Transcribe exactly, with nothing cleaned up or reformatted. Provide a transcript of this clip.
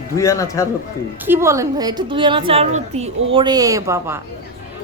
দুই আনা চার রত্তি। কি বলেন ভাই, এটা দুই আনা চার রত্তি? ওরে বাবা।